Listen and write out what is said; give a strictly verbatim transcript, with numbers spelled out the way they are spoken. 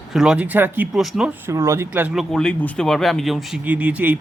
সে logic ছাড়া কী প্রশ্ন, সেগুলো লজিক ক্লাসগুলো করলেই বুঝতে পারবে। আমি যেমন শিখিয়ে দিয়েছি এই।